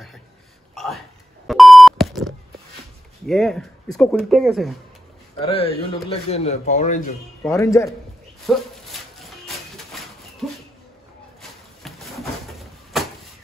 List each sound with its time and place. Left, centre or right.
0.7 s speech: centre
1.5 s beep: centre
3.3 s speech: centre
5.4 s a man's voice: left
7.4 s a man's voice: centre
8.5 s a sound: centre
11.8 s a sound: centre